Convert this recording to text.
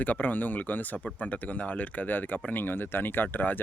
அதுக்கப்புறம் வந்து உங்களுக்கு வந்து சப்போர்ட் பண்ணுறதுக்கு வந்து ஆள் இருக்காது. அதுக்கப்புறம் நீங்கள் வந்து தனிக்காட்டு ராஜா.